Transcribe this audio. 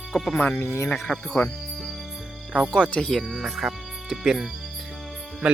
ก็ประมาณนี้นะครับทุกคน เราก็จะเห็นนะครับ จะเป็น